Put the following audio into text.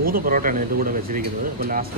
3 പൊറോട്ടയാണ് ഇതിന്റെ കൂടെ വെച്ചിരിക്കുന്നത്. അപ്പോൾ ലാസ്റ്റ്.